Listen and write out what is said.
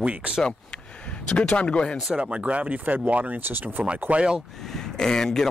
Week. So it's a good time to go ahead and set up my gravity-fed watering system for my quail and get